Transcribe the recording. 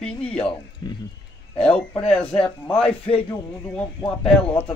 Opinião. É o presépio mais feio do mundo, um homem com uma pelota.